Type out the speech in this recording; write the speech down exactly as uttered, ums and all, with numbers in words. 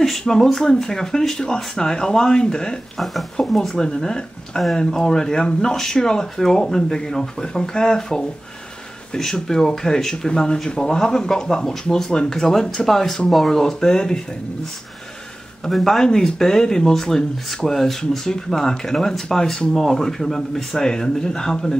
Finished my muslin thing. I finished it last night. I lined it. I, I put muslin in it um, already. I'm not sure I left the opening big enough, but if I'm careful, it should be okay. It should be manageable. I haven't got that much muslin because I went to buy some more of those baby things. I've been buying these baby muslin squares from the supermarket, and I went to buy some more. I don't know if you remember me saying, and they didn't have any.